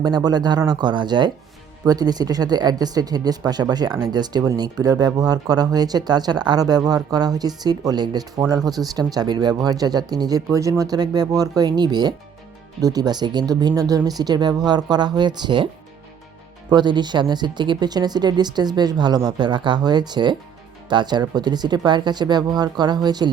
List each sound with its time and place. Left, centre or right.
0.0 s speech: centre